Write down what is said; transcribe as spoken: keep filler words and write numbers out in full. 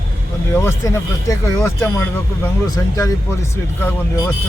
ಒಂದು ವ್ಯವಸ್ಥೆನ, ಪ್ರತ್ಯೇಕ ವ್ಯವಸ್ಥೆ ಮಾಡಬೇಕು. ಬೆಂಗಳೂರು ಸಂಚಾರಿ ಪೊಲೀಸರು ಇದಕ್ಕಾಗಿ ಒಂದು ವ್ಯವಸ್ಥೆ.